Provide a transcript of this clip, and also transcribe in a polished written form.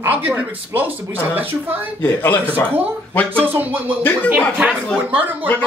I'll give you explosive. We said electrifying? Yeah, electrifying. Core? Didn't you watch wrestling? When Murder When